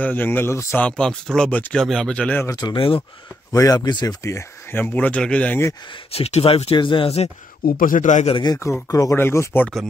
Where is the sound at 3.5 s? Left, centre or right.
Left.